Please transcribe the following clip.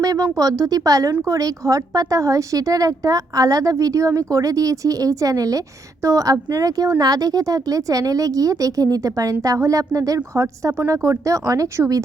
এবং পদ্ধতি পালন করে ঘট পাতা হয় সেটার একটা আলাদা ভিডিও আমি করে দিয়েছি এই চ্যানেলে। তো আপনারা কেউ না দেখে থাকলে চ্যানেলে গিয়ে দেখে নিতে পারেন, তাহলে আপনাদের ঘট স্থাপনা করতে অনেক সুবিধা।